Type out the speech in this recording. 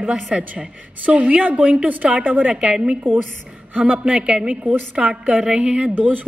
कड़वा सच है। So we are going to start our academic course. हम अपना academic course start कर रहे हैं। Those